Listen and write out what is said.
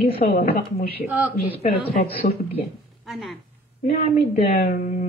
Ṣṣawḍeɣ taqemmuc-iw. Ok. J'espère ad teffeɣ-d ṣṣut bien. Anɛam. Nniɣ-am-id,